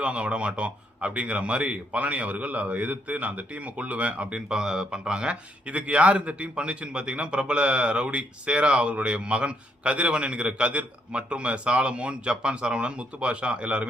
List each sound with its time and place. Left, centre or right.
0.0 s speech: right
5.6 s a man's voice: right